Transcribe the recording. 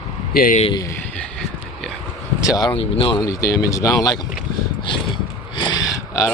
Yeah. Tell I don't even know on these damn engines, but I don't like them. I